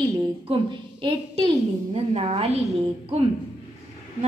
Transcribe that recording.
ലേക്കും 8-ൽ നിന്ന് 4-ലേക്കും.